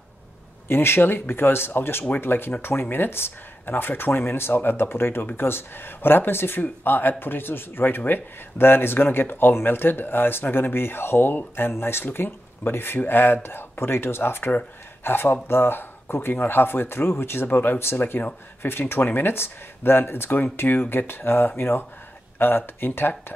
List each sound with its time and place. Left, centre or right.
0.7 s speech: left
21.1 s speech: left